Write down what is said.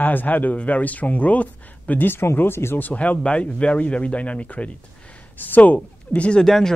Has had a very strong growth, but this strong growth is also helped by very, very dynamic credit. So this is a danger.